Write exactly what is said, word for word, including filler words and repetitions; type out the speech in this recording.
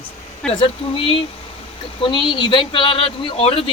जर तुम्ही क- कोणी इव्हेंट प्लॅनरला तुम्ही ऑर्डर.